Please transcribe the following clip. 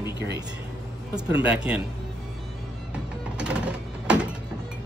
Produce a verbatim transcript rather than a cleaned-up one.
Be great. Let's put them back in.